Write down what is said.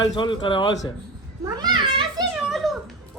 Solve કરવા આવશે. મમ્મા, આ છે ને ઓલું.